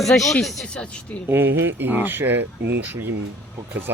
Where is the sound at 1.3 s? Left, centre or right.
Right.